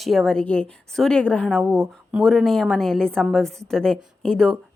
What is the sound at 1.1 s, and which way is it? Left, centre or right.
Speech, left.